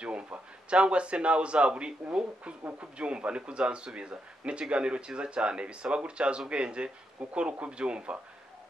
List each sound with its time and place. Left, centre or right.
0.0 s speech: right